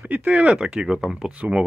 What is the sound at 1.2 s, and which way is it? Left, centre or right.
Speech, right.